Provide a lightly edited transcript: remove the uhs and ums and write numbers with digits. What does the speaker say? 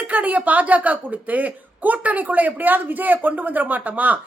நெருக்கடியை பாஜக கொடுத்து கூட்டணிக்குள்ள எப்படியாவது விஜயை கொண்டு வந்துட மாட்டோமா?